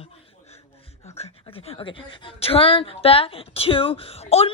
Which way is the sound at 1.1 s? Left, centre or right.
Left.